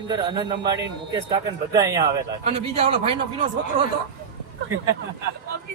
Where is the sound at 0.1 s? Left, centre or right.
Centre.